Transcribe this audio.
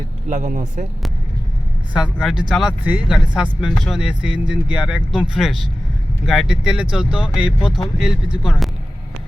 লাগানো আছে। গাড়িটি চালাচ্ছি, গাড়ির suspension, AC, engine, gear একদম ফ্রেশ। গাড়িটি তেলে চলতো, এই প্রথম এলপিজি করা।